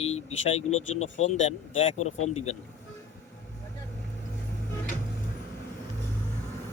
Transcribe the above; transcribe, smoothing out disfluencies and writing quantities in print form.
বিষয়গুলোর জন্য ফোন দেন, দয়া করে ফোন দিবেন না।